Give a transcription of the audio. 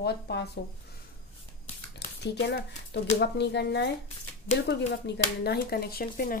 बहुत पास हो, ठीक है ना। तो गिव अप नहीं करना है, बिल्कुल गिव अप नहीं करना है, ना ही कनेक्शन पे ना।